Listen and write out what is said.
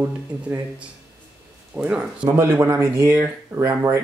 Internet going on. So normally when I'm in here, where I'm right